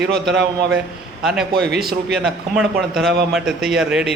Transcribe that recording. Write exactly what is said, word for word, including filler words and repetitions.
શીરો ધરાવવામાં આવે. આને કોઈ વીસ રૂપિયાના ખમણ પણ ધરાવવા માટે તૈયાર રેડી.